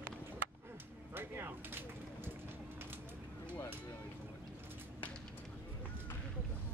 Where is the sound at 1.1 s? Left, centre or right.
Right.